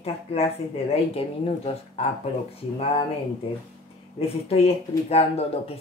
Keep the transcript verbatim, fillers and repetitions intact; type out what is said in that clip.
Estas clases de veinte minutos aproximadamente, les estoy explicando lo que